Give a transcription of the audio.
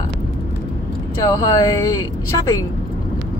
就去 shopping。